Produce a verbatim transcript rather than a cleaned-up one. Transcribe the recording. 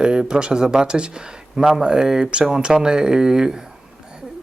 Proszę zobaczyć, mam przełączony.